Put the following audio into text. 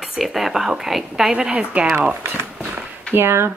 To see if they have a whole cake. David has gout. Yeah.